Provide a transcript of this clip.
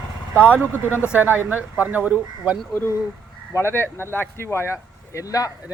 താലൂക്ക് ദുരന്ത സേന എന്ന് പറഞ്ഞ ഒരു വളരെ നല്ല ആക്റ്റീവായ എല്ലാ.